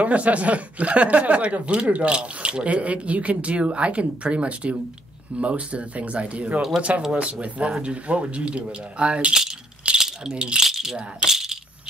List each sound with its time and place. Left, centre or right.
0.0 s a man's voice: right
9.9 s rattle: centre
10.3 s speech: right
10.6 s speech: centre
11.2 s coin: centre